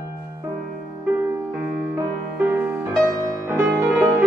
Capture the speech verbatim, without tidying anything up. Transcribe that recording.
(no speech)